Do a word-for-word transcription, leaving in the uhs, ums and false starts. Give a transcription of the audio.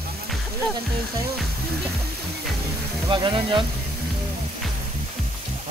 Kuya, ganito yung sa'yo. Diba ganun yun?